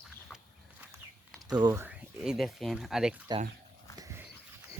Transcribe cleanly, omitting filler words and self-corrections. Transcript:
তো এই দেখেন আরেকটা।